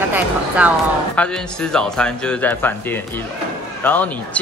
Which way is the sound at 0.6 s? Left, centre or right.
Centre.